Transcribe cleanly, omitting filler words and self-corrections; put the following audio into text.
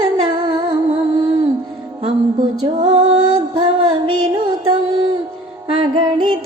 నామం అంబుజోద్భవ వినుతం అగణిత.